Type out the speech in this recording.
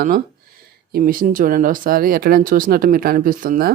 ఈ మిషన్ చూడండి ఒకసారి, ఎక్కడైనా చూసినట్టు మీకు అనిపిస్తుందా?